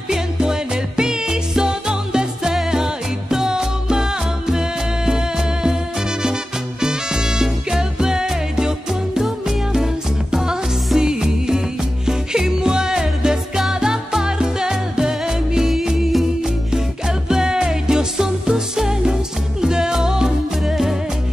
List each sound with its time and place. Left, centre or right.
0.1 s music: centre
6.8 s music: centre
10.3 s music: centre
17.3 s music: centre